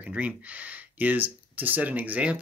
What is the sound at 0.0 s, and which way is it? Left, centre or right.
Speech, right.